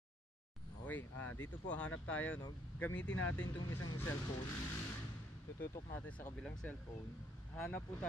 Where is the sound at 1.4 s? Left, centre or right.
Centre.